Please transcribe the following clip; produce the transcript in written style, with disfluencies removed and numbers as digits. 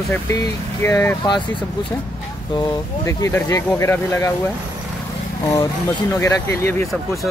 Safety के पास ही सब कुछ है। तो देखिए इधर जैक वगैरह भी लगा हुआ है और मशीन वगैरह के लिए भी सब कुछ।